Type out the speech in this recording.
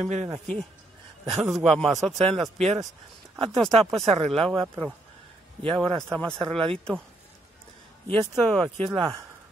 Miren aquí, unos guamazotes en las piedras. Antes no estaba pues arreglado, ¿verdad? Pero ya ahora está más arregladito. Y esto aquí es la.